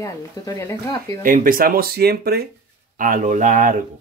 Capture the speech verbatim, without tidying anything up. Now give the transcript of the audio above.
El tutorial es rápido. Empezamos siempre a lo largo.